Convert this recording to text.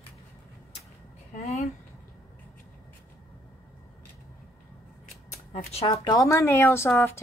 Okay. I've chopped all my nails off,